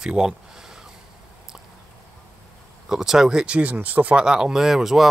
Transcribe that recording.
you want. Got the tow hitches and stuff like that on there as well.